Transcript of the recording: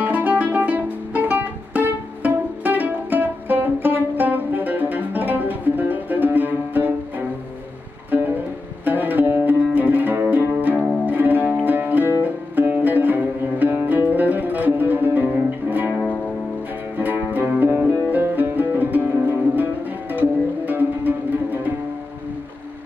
(no speech)